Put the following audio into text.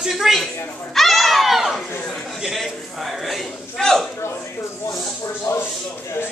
2, 3. Okay. All right, ready? Go!